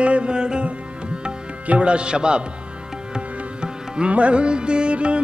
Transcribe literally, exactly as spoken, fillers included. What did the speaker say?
केवड़ा केवड़ा शबाब। मंदिर।